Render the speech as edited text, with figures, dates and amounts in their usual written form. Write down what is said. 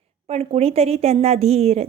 पण कुणीतरी त्यांना धीर.